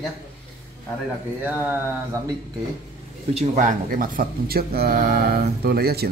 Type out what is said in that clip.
Nhé. Đây là cái giám định cái huy chương vàng của cái mặt Phật hôm trước tôi lấy ở triển.